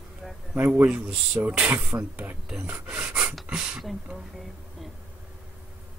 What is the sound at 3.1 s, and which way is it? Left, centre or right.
Pant, centre.